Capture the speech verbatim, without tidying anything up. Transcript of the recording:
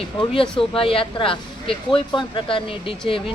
ભવ્ય શોભાયાત્રા કે કોઈ પણ પ્રકારની ડીજે.